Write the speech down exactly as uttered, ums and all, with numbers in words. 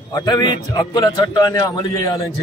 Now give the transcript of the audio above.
అటవీ హక్కుల చట్టాన్ని అమలు చేయాలని.